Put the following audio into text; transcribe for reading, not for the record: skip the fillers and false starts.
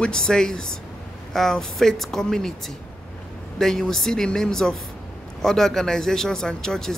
Which says Faith Community. Then you will see the names of other organizations and churches.